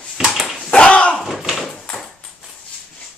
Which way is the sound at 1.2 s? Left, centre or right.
Centre.